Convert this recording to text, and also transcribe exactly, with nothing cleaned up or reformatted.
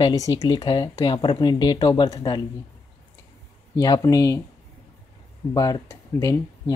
पहले से ही क्लिक है तो यहाँ पर अपनी date of birth डालिए, या अपनी बर्थ दिन।